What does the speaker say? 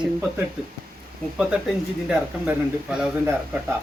38 inch ഇതിന്റെ ഇറക്കം വരുന്നുണ്ട് പലാസോന്റെ ഇറക്കട്ട.